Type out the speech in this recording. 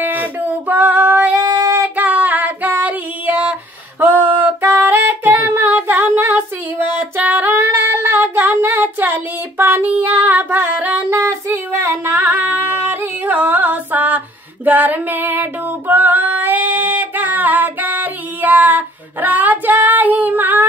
डुबोए गागरिया हो कर के मगन शिव चरण लगन चली पनिया भरन शिव नारी हो सा घर में डुबोए गागरिया राजा हिमा।